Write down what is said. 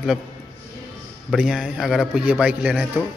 मतलब बढ़िया है। अगर आपको ये बाइक लेना है तो।